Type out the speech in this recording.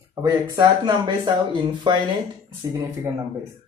അപ്പോൾ exact numbers have infinite significant numbers.